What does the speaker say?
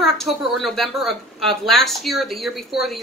October, or November of last year, the year before, the year